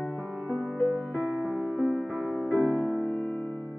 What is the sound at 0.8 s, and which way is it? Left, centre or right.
Music, right.